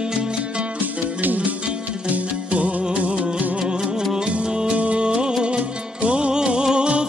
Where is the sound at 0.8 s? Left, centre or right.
Right.